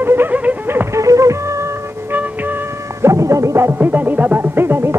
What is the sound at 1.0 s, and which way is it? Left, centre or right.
Music, right.